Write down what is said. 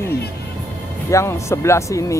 Yang sebelah sini.